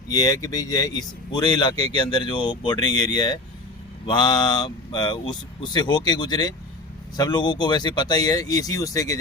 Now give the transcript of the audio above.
ये है कि भाई ये इस पूरे इलाके के अंदर जो बॉर्डरिंग एरिया है वहाँ उससे होके गुजरे, सब लोगों को वैसे पता ही है। इसी उससे के।